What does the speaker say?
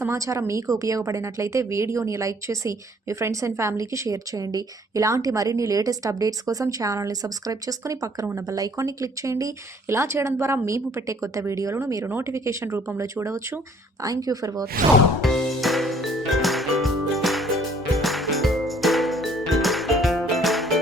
సమాచారం మీకు ఉపయోగపడినట్లయితే వీడియోని లైక్ చేసి మీ ఫ్రెండ్స్ అండ్ ఫ్యామిలీకి షేర్ చేయండి. ఇలాంటి మరిన్ని లేటెస్ట్ అప్డేట్స్ కోసం ఛానల్ని సబ్స్క్రైబ్ చేసుకుని పక్కన ఉన్న బెల్ ఐకాన్ని క్లిక్ చేయండి. ఇలా చేయడం ద్వారా మేము పెట్టే కొత్త వీడియోలను మీరు నోటిఫికేషన్ రూపంలో చూడవచ్చు. Thank you for watching.